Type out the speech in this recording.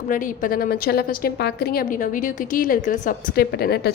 முன்னாடி இப்போ தான் நம்ம சேனலை ஃபஸ்ட் டைம் பார்க்குறீங்க அப்படின்னா வீடியோக்கு கீழே இருக்கிற சப்ஸ்கிரைப் பட்டனை டச்.